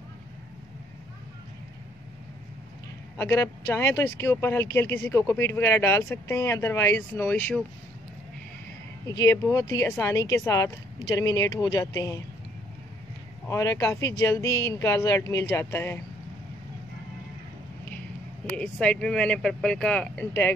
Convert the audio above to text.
अगर आप चाहें तो इसके ऊपर हल्की हल्की सी कोकोपीट वगैरह डाल सकते हैं, otherwise no issue. ये बहुत ही आसानी के साथ जर्मिनेट हो जाते हैं और काफ़ी जल्दी इनका रिज़ल्ट मिल जाता है। ये इस साइड में मैंने पर्पल का टैग।